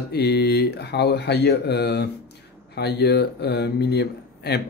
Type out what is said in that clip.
A higher milliamp.